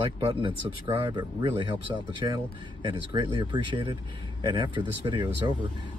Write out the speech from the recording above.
Like button and subscribe. It really helps out the channel and is greatly appreciated. And after this video is over,